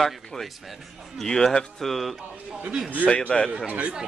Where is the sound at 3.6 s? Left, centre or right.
Right.